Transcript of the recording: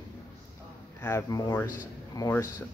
Have more.